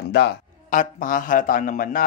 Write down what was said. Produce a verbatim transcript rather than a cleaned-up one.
At mahahalata naman natin.